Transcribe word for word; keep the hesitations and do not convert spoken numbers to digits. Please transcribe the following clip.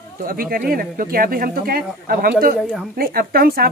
तो अभी करिए ना, क्योंकि अभी हम तो क्या है, अब हम तो नहीं, अब तो हम साफ।